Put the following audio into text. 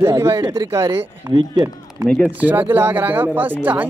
தெளிவாக எடுத்திருக்காரு. விக்கெட் மிக ஸ்ட்ரகிள் ஆகுறாங்க. ஃபர்ஸ்ட்.